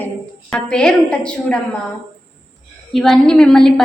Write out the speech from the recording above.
నా పేరుంటది చూడమ్మా. ఇవన్నీ మిమ్మల్ని.